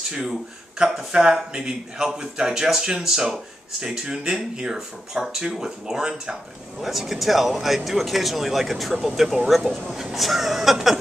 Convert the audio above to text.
To cut the fat, maybe help with digestion. So stay tuned in here for part two with Lauren Talbot. Well, as you can tell, I do occasionally like a triple dipple ripple.